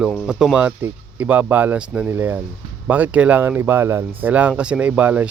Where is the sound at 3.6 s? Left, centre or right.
Right.